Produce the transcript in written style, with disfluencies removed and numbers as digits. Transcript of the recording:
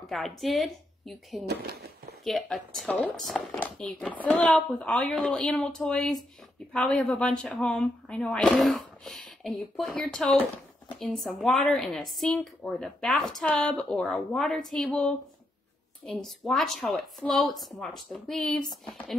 God did. You can get a tote and you can fill it up with all your little animal toys. You probably have a bunch at home. I know I do. And you put your tote in some water in a sink or the bathtub or a water table and watch how it floats, watch the waves, and